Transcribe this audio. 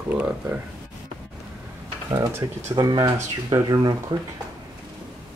Cool out there. All right, I'll take you to the master bedroom real quick.